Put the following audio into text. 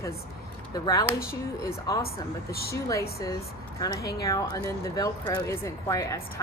Because the Rallye shoe is awesome, but the shoelaces kind of hang out, and then the Velcro isn't quite as tight.